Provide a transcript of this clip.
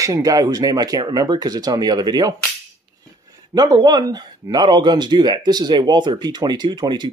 Russian guy whose name I can't remember because it's on the other video. Number one, not all guns do that. This is a Walther P22, 22.